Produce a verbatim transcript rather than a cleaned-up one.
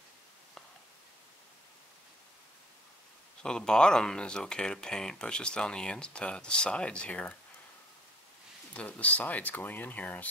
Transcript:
So the bottom is okay to paint, but just on the end, the, the sides here, the, the sides going in here is